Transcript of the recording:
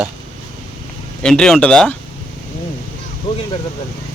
Entry ఉంటుందా? Token పెడతారు.